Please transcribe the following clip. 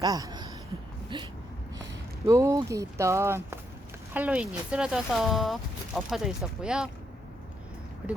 여기 있던 할로윈이 쓰러져서 엎어져 있었고요. 그리고